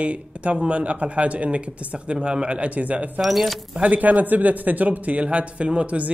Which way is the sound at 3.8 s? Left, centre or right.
Right.